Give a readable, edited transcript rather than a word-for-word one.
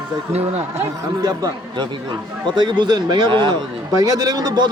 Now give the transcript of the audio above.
নেব না। আমি কি আব্বা? রফিকুল। কথা কি বুঝেন? ভেঙে বলুন না, ভেঙে দিলে কিন্তু।